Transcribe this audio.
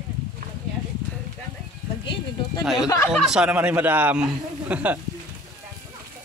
Lagi, nidutan. Ay, unsa naman ni madam.